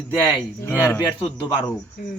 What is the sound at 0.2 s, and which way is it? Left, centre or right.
Speech, left.